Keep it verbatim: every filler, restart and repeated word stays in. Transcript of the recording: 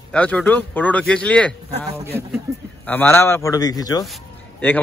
यार छोटू फोटो वोटो खींच लिए? हाँ हो गया। हमारा वाला फोटो भी खींचो एक।